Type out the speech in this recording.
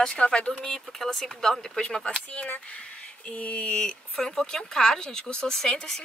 Acho que ela vai dormir, porque ela sempre dorme depois de uma vacina. E foi um pouquinho caro, gente, custou 150.